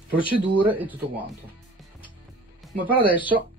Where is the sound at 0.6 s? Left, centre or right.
Centre.